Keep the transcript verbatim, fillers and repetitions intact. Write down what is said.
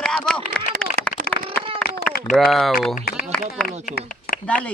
Bravo. Bravo. Bravo. Dale.